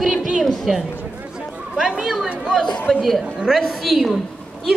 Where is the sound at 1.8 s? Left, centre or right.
Centre.